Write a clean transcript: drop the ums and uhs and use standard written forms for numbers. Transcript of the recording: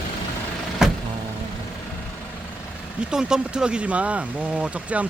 2톤 덤프트럭이지만 뭐 적재함.